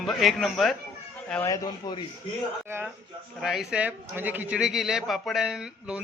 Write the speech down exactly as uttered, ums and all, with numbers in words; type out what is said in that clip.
एक नंबर. या माझ्या दोन पोरी. राईस आहे, म्हणजे खिचडी केली आहे, पापड आणि लोणचं.